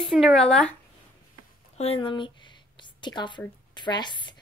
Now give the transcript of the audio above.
Cinderella. Hold on, let me just take off her dress.